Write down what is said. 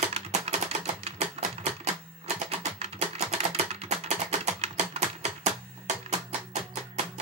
(no speech)